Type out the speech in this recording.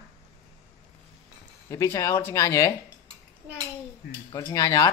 ពីឆ្ងាញ់អូនឆ្ងាញ់ហ៎កូនឆ្ងាញ់អត់?